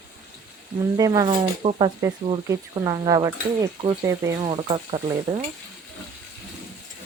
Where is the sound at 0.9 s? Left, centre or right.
Centre.